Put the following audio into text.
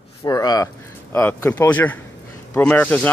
For composure, Bromerica's.